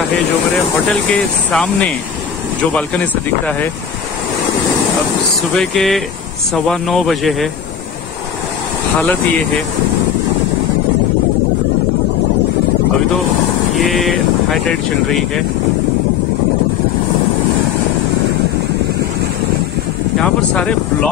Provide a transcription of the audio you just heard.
है जो मेरे होटल के सामने जो बालकनी से दिखता है। अब सुबह के 9:15 बजे है, हालत ये है। अभी तो ये हाई टाइड चल रही है। यहाँ पर सारे ब्लॉक।